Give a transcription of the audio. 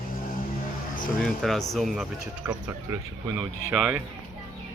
Zrobimy teraz zoom na wycieczkowca, który przypłynął dzisiaj.